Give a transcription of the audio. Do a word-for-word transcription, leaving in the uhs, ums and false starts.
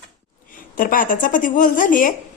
तर पहा, आता चपाती गोल झाली आहे.